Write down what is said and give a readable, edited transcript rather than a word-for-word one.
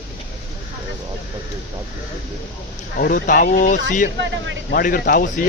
ಅವರ ಆತ್ಮಕ್ಕೆ ಶಾಂತಿ ಸಿಗಲಿ. ಅವರು ತಾವು ಸಿ ಮಾಡಿದ್ರು, ತಾವು ಸಿ.